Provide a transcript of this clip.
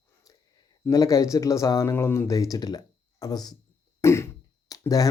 ഇന്നലെ കഴിച്ചിട്ടുള്ള സാധനങ്ങളൊന്നും ദഹിച്ചിട്ടില്ല. അപ്പോൾ ദഹന.